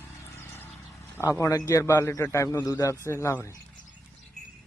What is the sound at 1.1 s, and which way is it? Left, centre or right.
A man's voice, left.